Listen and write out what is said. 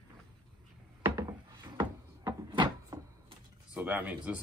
So that means this